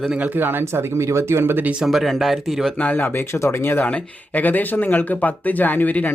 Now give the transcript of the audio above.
നിങ്ങൾക്ക് കാണാൻ സാധിക്കും, 29 ഡിസംബർ 2024-ന് അപേക്ഷ തുടങ്ങിയതാണ്. ഏകദേശം നിങ്ങൾക്ക് 10 ജാനുവരി.